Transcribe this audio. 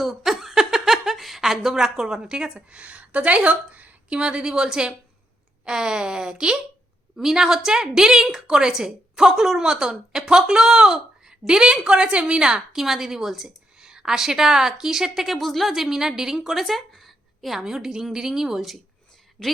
একদম রাগ করবো না, ঠিক আছে? তো যাই হোক, কিমা দিদি বলছে কি মিনা হচ্ছে ডিরিঙ্ক করেছে ফকলুর মতন। এ ফকলু ডিরিঙ্ক করেছে মিনা, কিমা দিদি বলছে। আর সেটা কিসের থেকে বুঝলো যে মিনা ডিরিঙ্ক করেছে? এ আমিও ডিরিং ডিরিংই বলছি।